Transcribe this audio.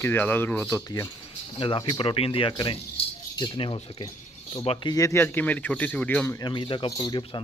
की ज़्यादा ज़रूरत होती है। इज़ाफ़ी प्रोटीन दिया करें जितने हो सके। तो बाकी ये थी आज की मेरी छोटी सी वीडियो। उम्मीद है कि आपको वीडियो पसंद।